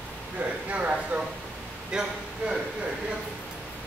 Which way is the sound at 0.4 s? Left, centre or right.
Right.